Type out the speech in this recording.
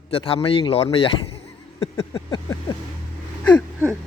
จะทำให้ยิ่งร้อนไปใหญ่